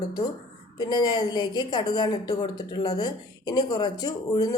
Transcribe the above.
കൊടുത്തു. പിന്നെ ഞാൻ ഇതിലേക്ക് കടുകാണ് ഇട്ട് കൊടുത്തിട്ടുള്ളത്. ഇനി കുറച്ച് ഉഴുന്ന്.